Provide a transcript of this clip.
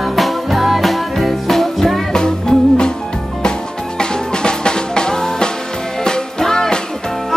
L'aria del suo cielo blu. Vai, vai.